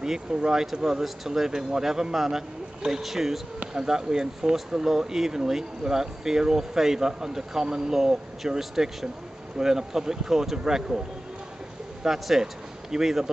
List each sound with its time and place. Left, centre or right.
0.0 s speech: centre
12.0 s speech: centre